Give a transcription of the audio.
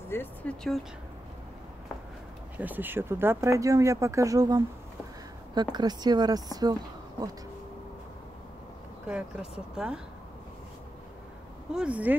Здесь цветет. Сейчас еще туда пройдем, я покажу вам, как красиво расцвел. Вот какая красота. Вот здесь.